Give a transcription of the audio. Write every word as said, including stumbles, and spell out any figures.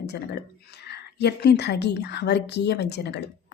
ವ್ಯಂಜನಗಳು. ಎರಡನೇದಾಗಿ ಅವರ್ಗೀಯ ವ್ಯಂಜನಗಳು.